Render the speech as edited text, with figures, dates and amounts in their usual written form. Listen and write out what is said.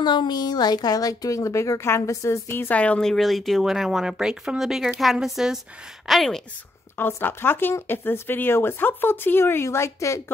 Know me, like I like doing the bigger canvases. These I only really do when I want to break from the bigger canvases. Anyways, I'll stop talking. If this video was helpful to you or you liked it, go